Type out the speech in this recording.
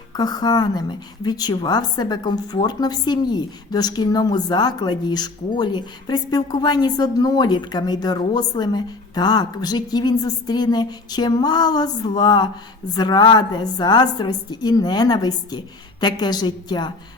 Коханими, відчував себе комфортно в сім'ї, дошкільному закладі і школі, при спілкуванні з однолітками й дорослими. Так, в житті він зустріне чимало зла, зради, заздрості і ненависті. Таке життя.